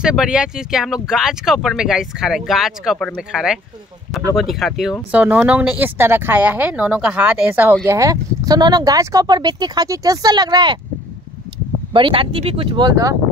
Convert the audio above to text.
सबसे बढ़िया चीज क्या, हम लोग गाछ का ऊपर में गाइस खा रहे हैं, गाछ का ऊपर में खा रहे हैं। आप लोगों को दिखाती हूँ। सो नोनोंग ने इस तरह खाया है, नोनोंग का हाथ ऐसा हो गया है। सो नोनोंग गाछ का ऊपर बैठ के खा के कैसा लग रहा है? बड़ी तांती भी कुछ बोल दो।